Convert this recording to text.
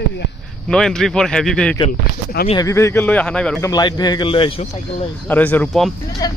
No entry for heavy vehicle. আমি heavy vehicle লৈ অহা নাই বাৰু, একদম লাইট ভেহিকেল লৈ আহিছোঁ। আৰু হৈছে ৰূপম।